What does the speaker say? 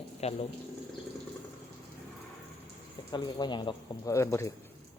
กันล้ม เขาเรียกว่าหยังดอก ผมก็เอิ้นบ่ถืก